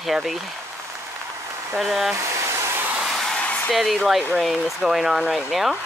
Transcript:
Heavy, but steady light rain is going on right now.